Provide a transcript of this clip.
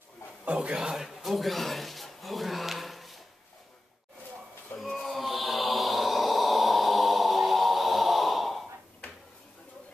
Oh god, oh god, oh god.